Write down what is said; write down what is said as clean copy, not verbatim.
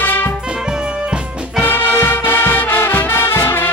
(no speech)